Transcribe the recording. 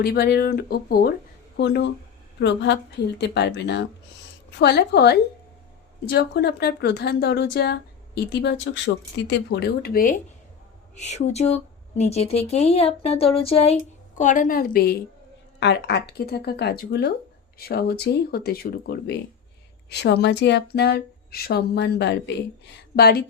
পরিবারের ওপর কোনো প্রভাব ফেলতে পারবে না। ফলাফল, যখন আপনার প্রধান দরজা ইতিবাচক শক্তিতে ভরে উঠবে, সুযোগ নিজে থেকেই আপনার দরজায় কড়া নাড়বে আর আটকে থাকা কাজগুলো সহজেই হতে শুরু করবে। সমাজে আপনার সম্মান বাড়বে, বাড়িতে।